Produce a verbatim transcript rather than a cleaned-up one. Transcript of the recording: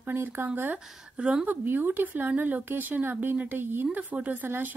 பண்ணியிருக்காங்க. ரொம்ப பியூட்டிஃபுல்லான லொக்கேஷன் அப்படின்னுட்டு இந்த ஃபோட்டோஸ் எல்லாம்.